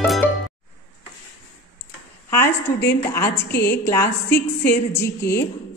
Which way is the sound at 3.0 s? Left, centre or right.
Centre.